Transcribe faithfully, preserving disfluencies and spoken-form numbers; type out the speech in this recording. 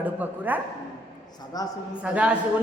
గడుపకురా. సదాశివుని. సదాశివుని.